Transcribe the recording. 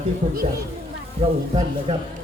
ที่คุณจากพระองค์ท่านนะครับ